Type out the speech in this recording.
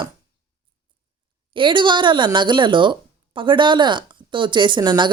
7 వారాల నగలలో పగడాలతో చేసిన నగ.